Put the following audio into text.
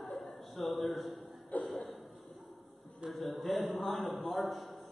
So there's a deadline of March.